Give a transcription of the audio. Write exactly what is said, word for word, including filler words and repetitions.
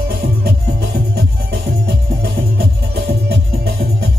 (no speech)